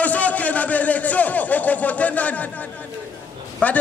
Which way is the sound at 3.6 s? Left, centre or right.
Left.